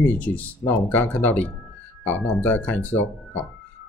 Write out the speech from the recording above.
Images，那我们刚刚看到0，好，那我们再来看一次哦，好。